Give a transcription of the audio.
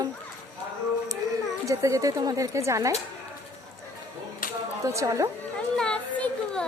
যেতে যেতে তোমাদেরকে জানাই। তো চলো।